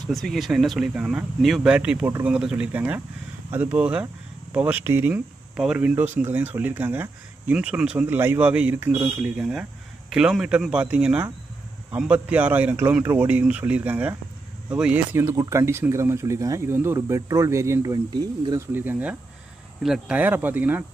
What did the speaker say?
Specification என்ன சொல்லியிருக்காங்கன்னா, new battery போட்டிருக்கோங்கிறத சொல்லியிருக்காங்க. அது போக power steering, power விண்டோஸுங்கிறதையும் சொல்லியிருக்காங்க. இன்சூரன்ஸ் வந்து லைவாகவே இருக்குங்கிறதும் சொல்லியிருக்காங்க. கிலோமீட்டர்னு பார்த்தீங்கன்னா 56,000 கிலோமீட்டர் ஓடிக்குன்னு சொல்லியிருக்காங்க. அதுபோல் ஏசி வந்து குட் கண்டிஷனுங்கிற மாதிரி சொல்லியிருக்காங்க. இது வந்து ஒரு பெட்ரோல் வேரியன்ட் வண்டிங்கிறத சொல்லியிருக்காங்க. இதில் டயரை பார்த்தீங்கன்னா